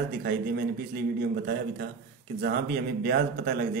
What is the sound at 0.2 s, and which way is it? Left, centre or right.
A man's voice, right.